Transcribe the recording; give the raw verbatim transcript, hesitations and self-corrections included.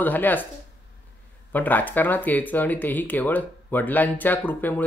झाल्या असत्या. पण राजकारणात यायचं आणि तेही केवळ वडिलांच्या कृपेमुळे.